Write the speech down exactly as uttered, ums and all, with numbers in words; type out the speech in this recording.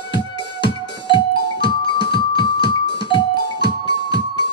(no speech)